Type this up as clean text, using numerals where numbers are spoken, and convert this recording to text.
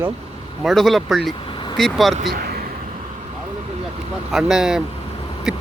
மடுகுலப்பள்ளி தீப்பார்த்தி அண்ணன்.